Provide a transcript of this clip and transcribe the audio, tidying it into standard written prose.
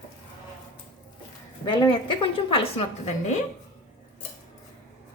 బెల్లం వేస్తే కొంచెం పలసన వస్తుందండి.